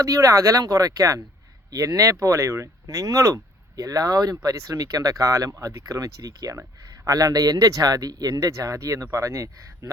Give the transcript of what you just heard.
ജാതിയുടെ അകലം കുറയ്ക്കാൻ എന്നെപ്പോലെ നിങ്ങളും എല്ലാവരും പരിശ്രമിക്കേണ്ട കാലം അതിക്രമിച്ചിരിക്കുകയാണ്. അല്ലാണ്ട് എന്റെ ജാതി എന്റെ ജാതി എന്ന് പറഞ്ഞ്.